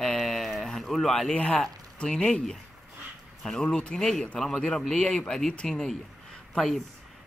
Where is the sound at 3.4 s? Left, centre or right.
Centre.